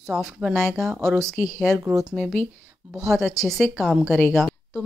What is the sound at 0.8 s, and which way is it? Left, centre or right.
Speech, right.